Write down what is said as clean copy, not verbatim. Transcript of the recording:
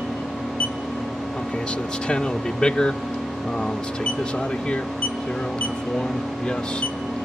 Okay, so it's 10, it'll be bigger. Let's take this out of here. 0, F1, yes.